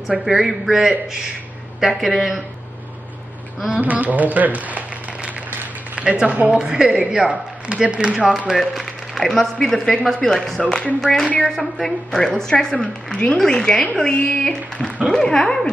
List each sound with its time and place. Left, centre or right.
0.2 s speech: centre
3.8 s speech: right
8.3 s a woman's voice: centre